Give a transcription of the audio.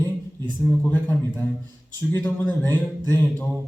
있음을 고백합니다. 주기도문을 외울 때에도.